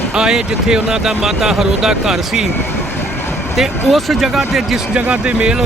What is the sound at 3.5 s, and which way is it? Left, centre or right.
Speech, centre.